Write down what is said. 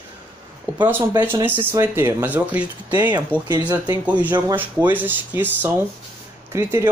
O próximo patch eu nem sei se vai ter, mas eu acredito que tenha, porque eles já têm que corrigir algumas coisas que são criteriosas.